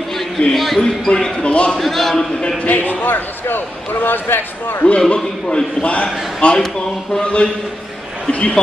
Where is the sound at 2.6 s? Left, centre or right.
Left.